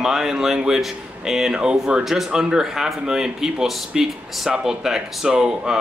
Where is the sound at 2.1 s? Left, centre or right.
Centre.